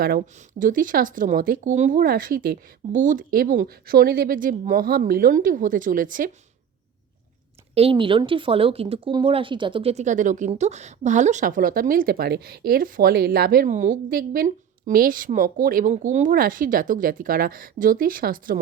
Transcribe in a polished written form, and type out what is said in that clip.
জ্যোতিষশাস্ত্র মতে কুম্ভ রাশিতে বুধ এবং শনিদেবের যে মহামিলনটি হতে চলেছে, এই মিলনটির ফলেও কিন্তু কুম্ভ রাশির জাতক জাতিকাদেরও কিন্তু ভালো সফলতা মিলতে পারে। এর ফলে লাভের মুখ দেখবেন মেষ, মকর এবং কুম্ভ রাশির জাতক জাতিকারা। জ্যোতিষশাস্ত্র।